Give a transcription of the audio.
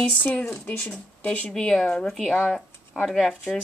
These two, they should be a rookie autograph jersey.